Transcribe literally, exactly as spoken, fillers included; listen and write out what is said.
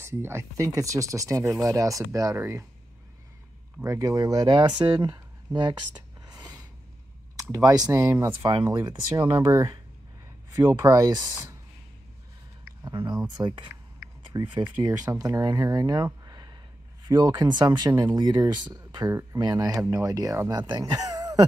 See, I think it's just a standard lead acid battery. Regular lead acid. Next. Device name, that's fine. We'll leave it the serial number. Fuel price, I don't know, it's like three fifty or something around here right now. Fuel consumption in liters per, man, I have no idea on that thing.